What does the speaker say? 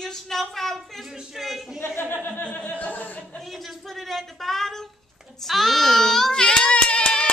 Your snowflower Christmas tree. You just put it at the bottom. Oh, yeah.